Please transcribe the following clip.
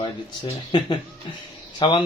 দিচ্ছে সাবান।